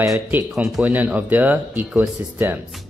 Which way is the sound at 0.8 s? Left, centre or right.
Right.